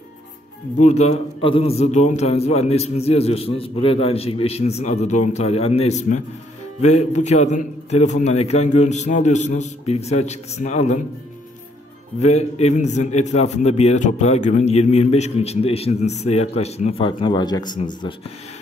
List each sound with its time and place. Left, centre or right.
0.7 s a man's voice: left
12.2 s a man's voice: left